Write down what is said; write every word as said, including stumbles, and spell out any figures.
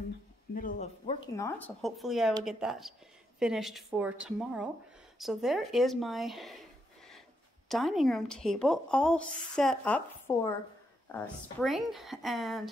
Middle of working on, so hopefully I will get that finished for tomorrow. So there is my dining room table all set up for uh, spring, and